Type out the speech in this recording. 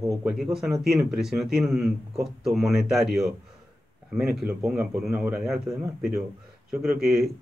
O cualquier cosa no tiene precio, no tiene un costo monetario, a menos que lo pongan por una obra de arte además, pero yo creo que